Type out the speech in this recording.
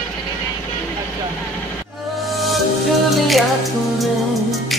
चले जाएंगे। अच्छा। छू लिया तूने।